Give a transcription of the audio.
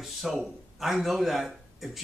soul. I know that if